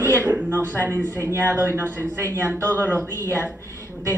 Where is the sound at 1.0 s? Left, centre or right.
Left.